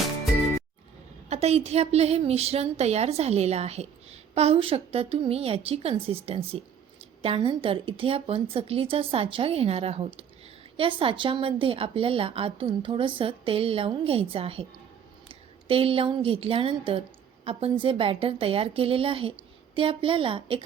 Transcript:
आता इथे आपलं हे मिश्रण तयार झालेलं आहे. पाहू शकता तुम्ही याची कन्सिस्टन्सी. त्यानंतर इथे आपण चकलीचा साचा घेणार आहोत. या साच्यामध्ये आपल्याला आतून थोडंसं तेल लावून घ्यायचं आहे. तेल लावून घेतल्यानंतर आपण जे बॅटर तयार केलेलं आहे ते आपल्याला एका